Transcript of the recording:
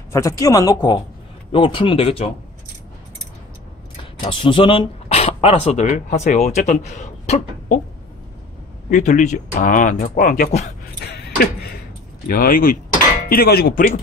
살짝 끼워만 놓고 요걸 풀면 되겠죠. 자, 순서는 알아서들 하세요. 어쨌든 어? 왜 들리지? 아, 내가 꽉 안 꼈구나. 야, 이거 이래가지고 브레이크.